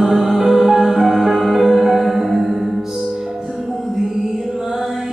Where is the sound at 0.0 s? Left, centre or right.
Centre.